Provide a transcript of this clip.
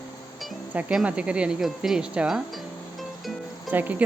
ചക്കയും മത്തിക്കറി എനിക്ക് ഒത്തിരി ഇഷ്ടമാണ്. ചക്കയ്ക്ക്.